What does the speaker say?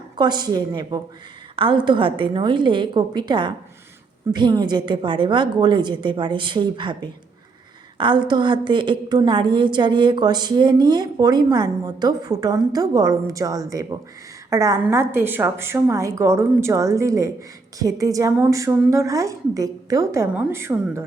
কষিয়ে নেব আলতো হাতে, নইলে কপিটা ভেঙে যেতে পারে বা গলে যেতে পারে। সেইভাবে আলতো হাতে একটু নাড়িয়ে চাড়িয়ে কষিয়ে নিয়ে পরিমাণ মতো ফুটন্ত গরম জল দেব। রান্নাতে সবসময় গরম জল দিলে খেতে যেমন সুন্দর হয়, দেখতেও তেমন সুন্দর।